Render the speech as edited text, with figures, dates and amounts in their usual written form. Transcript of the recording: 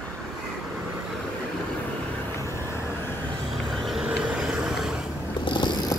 (no speech)